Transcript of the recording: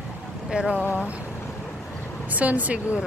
Pero soon siguro.